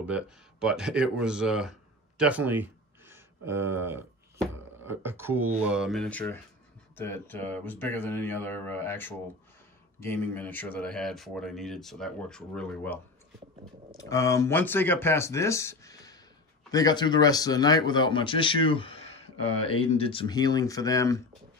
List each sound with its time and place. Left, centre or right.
0.0 s a man's voice: centre